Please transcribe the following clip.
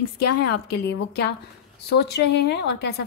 क्या है आपके लिए, वो क्या सोच रहे हैं और कैसा।